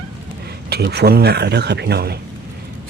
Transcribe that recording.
ถืกฝนงะแล้วเด้อครับพี่น้องนี่